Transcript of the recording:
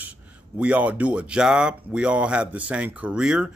We all do a job. We all have the same career.